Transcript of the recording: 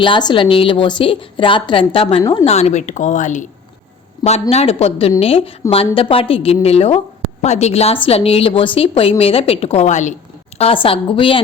గ్లాసుల నీళ్లు పోసి రాత్రంతా మనం నానబెట్టుకోవాలి. మర్నాడు పొద్దున్నే మందపాటి గిన్నెలో 10 గ్లాసుల నీళ్లు పోసి పొయ్యి మీద పెట్టుకోవాలి. ఆ సగ్గుబియ్యాన్ని.